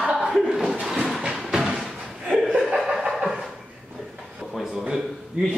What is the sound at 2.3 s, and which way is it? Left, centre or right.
Laughter, centre.